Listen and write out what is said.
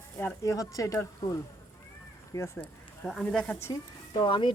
আর এ হচ্ছে এটার ফুল, ঠিক আছে? তো আমি দেখাচ্ছি। তো আমি।